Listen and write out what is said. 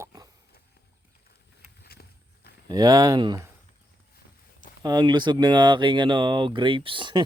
Ayan. Ang lusog ng aking grapes.